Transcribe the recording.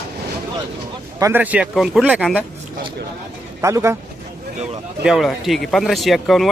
1551. कुठला आहे कांदा? तालुका? देवळा. ठीक आहे, 1551.